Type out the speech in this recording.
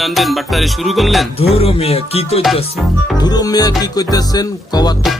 আনবেন, বাটপারি শুরু করলেন। ধুর মিয়া, কি কইতাছ? ধুরো মিয়া, কি কইতেছেন? কওয়া তো।